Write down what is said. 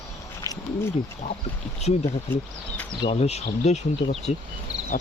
ওরে বাপরে, কিছুই দেখা, খালি জলের শব্দই শুনতে পাচ্ছি। আর।